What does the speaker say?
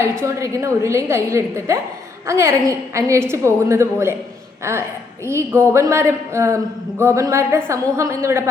കഴിച്ചുകൊണ്ടിരിക്കുന്ന ഉരുളയും കയ്യിലെടുത്തിട്ട് അങ്ങ് ഇറങ്ങി അന്വേഷിച്ച് പോകുന്നത് പോലെ. ഈ ഗോപന്മാരുടെ സമൂഹം എന്നിവിടെ.